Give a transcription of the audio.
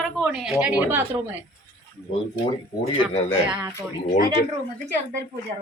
കോണി, അതിന്റെ അടിയിൽ ബാത്റൂം. കോണി കോണി വരുന്നല്ലേ? കോണി. രണ്ട് റൂം. ഇത് ചെറുതൊരു പൂജ.